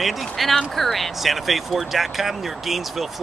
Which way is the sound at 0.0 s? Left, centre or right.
Centre.